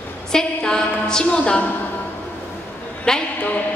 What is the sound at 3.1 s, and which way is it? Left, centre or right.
Speech, centre.